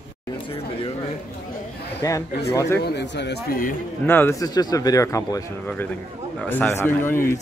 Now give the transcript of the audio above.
You want to take a video of me? I can. You want to? On Inside SPE? No, this is just a video compilation of everything that was happening.